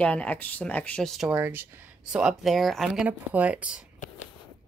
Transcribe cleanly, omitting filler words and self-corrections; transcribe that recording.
Again, some extra storage. So up there, I'm going to put